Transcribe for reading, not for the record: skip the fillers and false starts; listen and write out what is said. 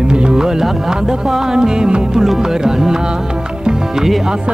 යුවලක් හඳපානේ මුකුළු කරන්නා ඒ.